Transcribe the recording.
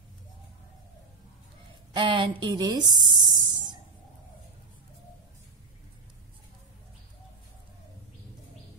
And it is